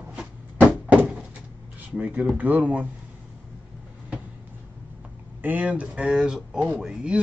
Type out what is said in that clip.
Just make it a good one. And as always,